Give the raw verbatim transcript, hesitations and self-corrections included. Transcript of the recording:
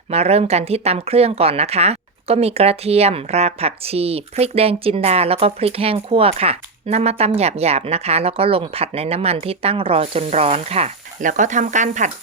มาเริ่มกันที่ตำเครื่องก่อนนะคะ ก็มีกระเทียม รากผักชี พริกแดงจินดา แล้วก็พริกแห้งคั่วค่ะนำมาตำหยาบๆนะคะ แล้วก็ลงผัดในน้ำมันที่ตั้งรอจนร้อนค่ะ แล้วก็ทำการผัด